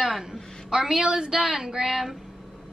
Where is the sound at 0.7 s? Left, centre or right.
Centre.